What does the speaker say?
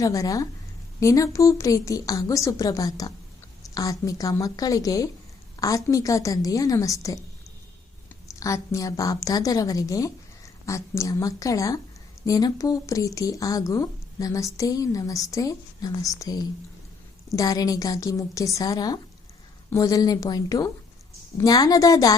ರವರ ನೆನಪು, ಪ್ರೀತಿ ಹಾಗೂ ಸುಪ್ರಭಾತ. ಆತ್ಮಿಕ ಮಕ್ಕಳಿಗೆ ಆತ್ಮಿಕ ತಂದೆಯ ನಮಸ್ತೆ. ಆತ್ಮೀಯ ಬಾಬ್ದಾದರವರಿಗೆ ಆತ್ಮೀಯ ಮಕ್ಕಳ ನೆನಪು, ಪ್ರೀತಿ ಹಾಗೂ ನಮಸ್ತೆ, ನಮಸ್ತೆ, ನಮಸ್ತೆ. ಧಾರಣೆಗಾಗಿ ಮುಖ್ಯ ಸಾರ. ಮೊದಲನೇ ಪಾಯಿಂಟು, ಜ್ಞಾನದ.